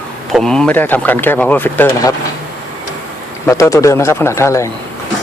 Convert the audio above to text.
ผมไม่ได้ทำการแก้ power factor นะครับ มอเตอร์ตัวเดิมนะครับขนาด 5 แรง